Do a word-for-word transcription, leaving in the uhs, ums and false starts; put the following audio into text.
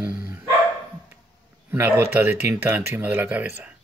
Una gota de tinta encima de la cabeza.